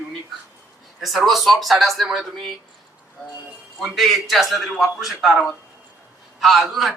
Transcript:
Unique. हे सर्व soft साड्या असल्यामुळे तुम्ही कोणत्याही एजच्या असल्या तरी वापरू शकता आरामात. हा अजून.